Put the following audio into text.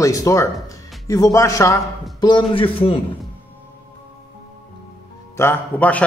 Play Store e vou baixar plano de fundo. Tá? Vou baixar.